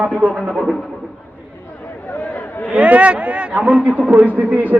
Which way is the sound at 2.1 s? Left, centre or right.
Left.